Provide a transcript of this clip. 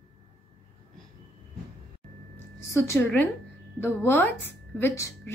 So children, the words which